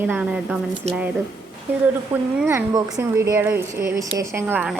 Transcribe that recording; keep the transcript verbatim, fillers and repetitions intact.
പിന്നീടാണ് കേട്ടോ മനസ്സിലായത്. ഇതൊരു കുഞ്ഞ് അൺബോക്സിങ് വീഡിയോയുടെ വിശേഷങ്ങളാണ്.